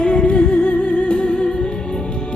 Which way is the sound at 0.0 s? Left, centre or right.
Left.